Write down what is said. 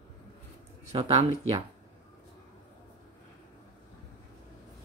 68 lít dầu.